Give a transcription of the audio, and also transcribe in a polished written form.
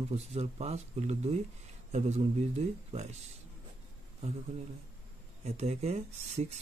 25ৰ 5 কৰিলে 2, 4 5 গুণ 20, 2 22। ভাগে কৰিলে এতেকে 6।